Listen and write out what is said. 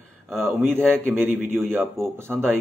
उम्मीद है कि मेरी वीडियो ये आपको पसंद आएगी।